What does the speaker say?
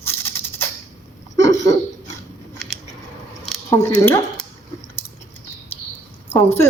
ของกิ๋นเยอะ ของซื้อ